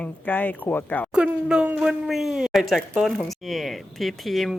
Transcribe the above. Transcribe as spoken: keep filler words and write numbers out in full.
ใกล้ครัวเก่า คุณลุงบุญมีไปจากต้นของนี่ที่ทีม